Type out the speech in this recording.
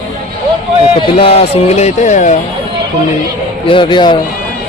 ఒక పిల్ల సింగిల్ అయితే 9.